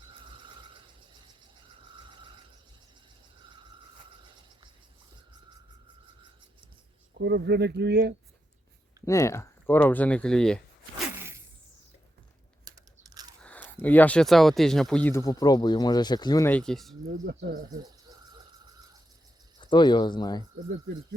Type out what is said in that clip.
Короп вже не клює? Ні, короп вже не клює. Ну я ще цього тижня поїду попробую, може ще клюне якийсь. Ну да. Хто його знає. Тебе терчу.